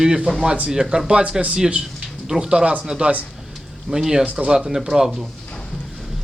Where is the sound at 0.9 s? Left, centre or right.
Right.